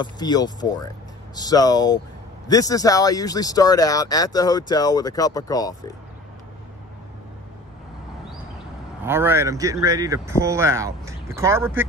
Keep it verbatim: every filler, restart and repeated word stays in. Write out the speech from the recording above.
Feel for it. So this is how I usually start out at the hotel with a cup of coffee. All right, I'm getting ready to pull out. The car we're picking